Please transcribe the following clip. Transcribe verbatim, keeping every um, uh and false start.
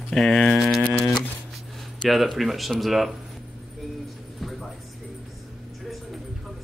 And yeah, that pretty much sums it up. Aged ribeye steaks. Traditionally, when you cook a